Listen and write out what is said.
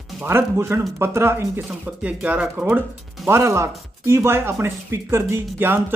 भारत भूषण बत्रा, इनकी संपत्ति है 11 करोड़ 12 लाख। ई बाय अपने स्पीकर जी ज्ञान।